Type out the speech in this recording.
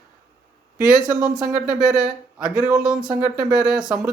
PSLದೊಂದು ಸಂಘಟನೆ ಬೇರೆ, ಅಗ್ರಿಗೋಲ್ದೊಂದು ಸಂಘಟನೆ ಬೇರೆ, ಸಮೃದ್ಧಿ.